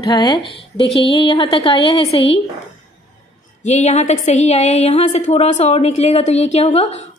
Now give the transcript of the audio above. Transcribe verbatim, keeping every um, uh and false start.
उठा है। देखिए ये यहाँ तक आया है सही, ये यहाँ तक सही आया है, यहाँ से थोड़ा सा और निकलेगा तो ये क्या होगा,